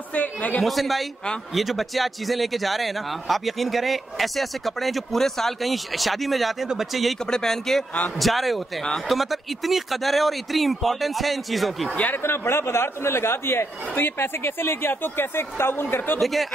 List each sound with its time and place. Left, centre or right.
0.1 s a man's voice: left
0.6 s a man's voice: centre
7.2 s a man's voice: centre
11.9 s a man's voice: left
12.2 s a man's voice: left
16.2 s a man's voice: centre